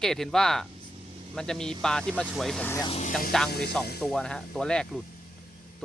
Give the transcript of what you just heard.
เกตเห็นว่า มันจะมีปลาที่มาฉวยผมเนี่ยจังๆเลย2ตัวนะฮะตัวแรกหลุด